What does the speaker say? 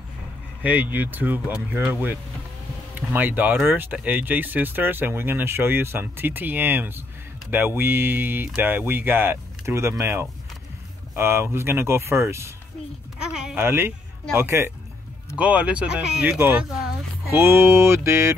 Hey YouTube, I'm here with my daughters, the AJ sisters, and we're gonna show you some TTMs that we got through the mail. Who's gonna go first? Me. Okay. Ali? No. Okay. Go, Alyssa, then. You go. Go. Who did